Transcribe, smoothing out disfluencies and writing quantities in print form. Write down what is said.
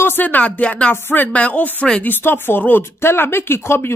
Know say na friend, my own friend, he stop for road. Tell am make he come. You.